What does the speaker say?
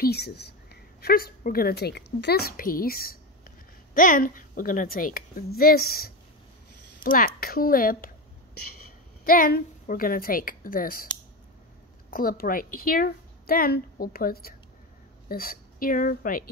Pieces. First, we're going to take this piece. Then we're going to take this black clip. Then we're going to take this clip right here. Then we'll put this ear right